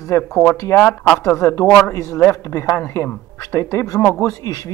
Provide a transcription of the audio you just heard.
The courtyard after the door is left behind him. Štai taip žmogus.